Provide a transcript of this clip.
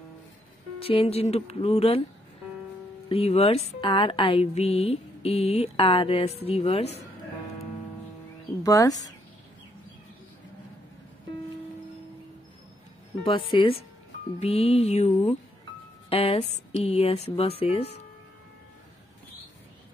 Change into plural, rivers, RIVERS, rivers. Bus, buses, BUSES, buses.